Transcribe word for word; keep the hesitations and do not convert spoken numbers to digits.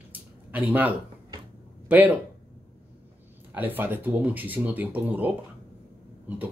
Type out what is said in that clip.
Animado. Pero Alex Fat estuvo muchísimo tiempo en Europa, junto